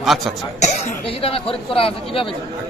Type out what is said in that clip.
আচ্ছা আচ্ছা। বেশি দামে খরিদ করা আছে, কিভাবে দেবো?